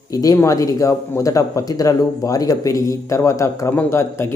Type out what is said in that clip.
ఇదే మాదిరిగా మొదట పత్తి ధరలు భారీగా పెరిగి తర్వాత క్రమంగా తగ్గి.